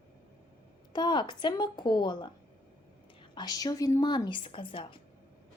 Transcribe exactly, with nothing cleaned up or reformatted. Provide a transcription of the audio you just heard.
Так, це Микола. А що він мамі сказав?